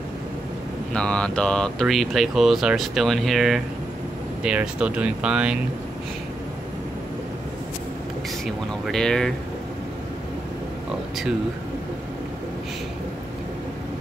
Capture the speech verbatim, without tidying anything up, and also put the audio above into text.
Now the three plecos are still in here. They are still doing fine. See one over there. Oh, two.